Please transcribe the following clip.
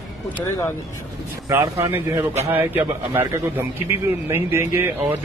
वो चलेगा आगे। इमरान खान ने जो है वो कहा है कि अब अमेरिका को धमकी भी नहीं देंगे और।